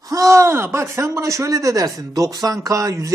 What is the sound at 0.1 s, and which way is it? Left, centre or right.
Speech, right.